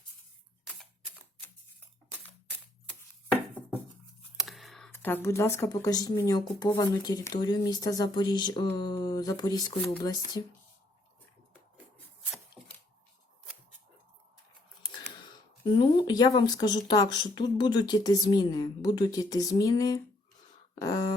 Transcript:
Так, будь ласка, покажіть мені окуповану територію міста Запорізької області. Ну, я вам скажу так, що тут будуть іти зміни. Будуть іти зміни.